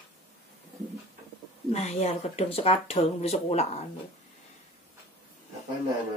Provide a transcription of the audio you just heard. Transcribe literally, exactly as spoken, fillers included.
Nah ya kadang sekadang beli sekolahan. Apa nanu?